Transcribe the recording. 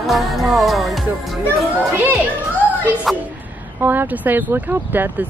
Oh, it's so beautiful. Big. All I have to say is look how dead this